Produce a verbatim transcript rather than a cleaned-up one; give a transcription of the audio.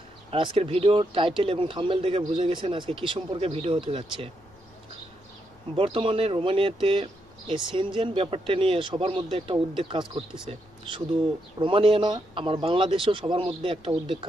আর আজকের ভিডিওর টাইটেল এবং থাম্বনেল দেখে বুঝে গেছেন আজকে কী সম্পর্কে ভিডিও হতে যাচ্ছে। বর্তমানে রোমানিয়াতে এই সেনজেন ব্যাপারটা নিয়ে সবার মধ্যে একটা উদ্বেগ কাজ করতেছে। শুধু রোমানিয়া না, আমার বাংলাদেশেও সবার মধ্যে একটা উদ্বেগ।